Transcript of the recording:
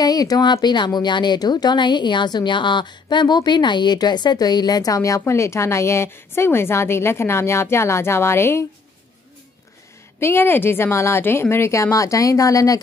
၏တွန်းအားပေးလာမှုများနှင့်အတူ တော်လှန်ရေးအင်အားစုများအား ပံ့ပိုးပေးနိုင်ရေးအတွက် ဆက်သွယ်ရေးလမ်းကြောင်းများ ဖွင့်လှစ်ထားနိုင်ရန် စိတ်ဝင်စားသည့်လက္ခဏာများ ပြလာကြပါသည်။ ပြီးခဲ့တဲ့ဒီဇင်ဘာလအတွင်း အမေရိကန်မှ တိုင်းရင်းသားလက်နက်